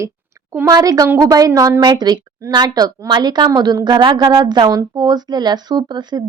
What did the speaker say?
कुमारी Gangubai non matric नाटक मालिकामधून घराघरात जाऊन पोहोचलेल्या सुप्रसिद्ध.